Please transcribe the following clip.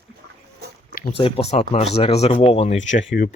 Ну, цей Passat наш зарезервований в Чехію.